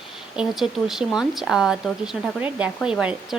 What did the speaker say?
এই হচ্ছে তুলসী মঞ্চ, তো কৃষ্ণ ঠাকুরের। দেখো এবার।